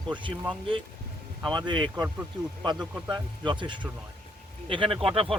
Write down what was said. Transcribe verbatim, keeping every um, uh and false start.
পশ্চিমবঙ্গে আমাদের একর প্রতি উৎপাদকতা যথেষ্ট নয়। এখানে কটা ফসল।